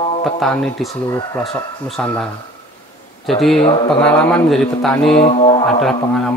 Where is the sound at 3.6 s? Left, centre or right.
Centre.